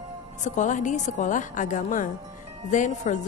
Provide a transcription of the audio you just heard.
Sekolah di sekolah agama. Then further.